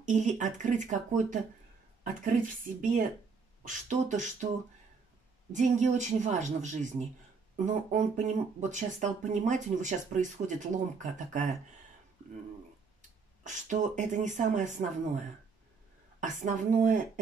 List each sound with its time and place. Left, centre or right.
0.0 s speech: right
3.6 s speech: right
5.5 s speech: right
13.4 s speech: right